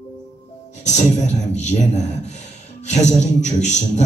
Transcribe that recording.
Sevərəm yenə Xəzərin köksündə.